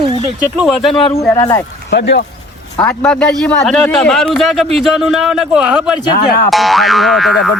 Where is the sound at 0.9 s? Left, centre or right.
Left.